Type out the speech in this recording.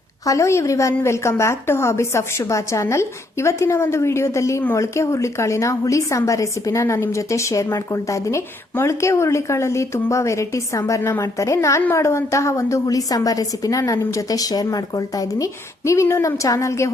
Hello everyone, welcome back to Hobbies of Shubha channel. ಇವತ್ತಿನ ಒಂದು ವಿಡಿಯೋದಲ್ಲಿ ಮೊಳಕೆ ಹುರುಳಿಕಾಳಿನ ಹುಳಿ ಸಾಂಬಾರ್ ರೆಸಿಪಿನ ನಾನು ನಿಮ್ಮ ಜೊತೆ ಶೇರ್ ಮಾಡ್ಕೊಳ್ತಾ ಇದ್ದೀನಿ. ಮೊಳಕೆ ಹುರುಳಿಕಾಳಲ್ಲಿ ತುಂಬಾ ವೆರೈಟೀಸ್ ಸಾಂಬಾರ್ನ ಮಾಡ್ತಾರೆ. ನಾನು ಮಾಡುವಂತಹ ಒಂದು ಹುಳಿ ಸಾಂಬಾರ್ ರೆಸಿಪಿನ ನಾನು ನಿಮ್ಮ ಜೊತೆ ಶೇರ್ ಮಾಡ್ಕೊಳ್ತಾ ಇದ್ದೀನಿ. ನೀವಿನ್ನೂ ನಮ್ಮ ಚಾನಲ್ಗೆ